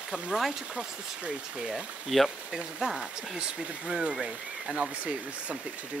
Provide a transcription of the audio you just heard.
Come right across the street here. Yep. Because that used to be the brewery, and obviously it was something to do